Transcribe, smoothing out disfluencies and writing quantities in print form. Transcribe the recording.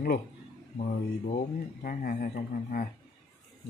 Luôn 14 tháng 2 2022.